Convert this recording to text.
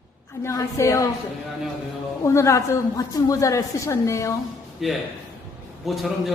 안녕하세요. 네, 안녕하세요. 오늘 아주 멋진 모자를 쓰셨네요. 예, 모처럼.